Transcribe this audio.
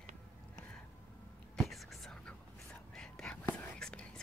This was so cool. So that was our experience.